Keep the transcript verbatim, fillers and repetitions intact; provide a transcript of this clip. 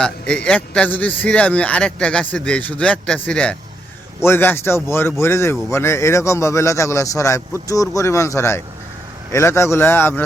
এই একটা যদি ছিঁড়ে আমি আরেকটা গাছে দিই, শুধু একটা ছিঁড়ে, ওই গাছটাও ভরে ভরে যাইব। মানে এরকমভাবে লতাগুলো ছড়ায়, প্রচুর পরিমাণ ছড়ায়। এই লতাগুলা আমরা।